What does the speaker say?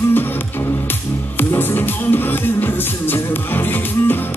Losing all my innocence, yeah, body.